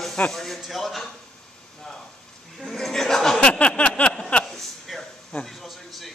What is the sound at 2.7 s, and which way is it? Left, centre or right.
Speech, centre.